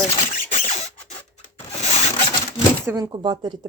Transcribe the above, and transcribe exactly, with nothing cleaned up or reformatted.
Місце в інкубаторі.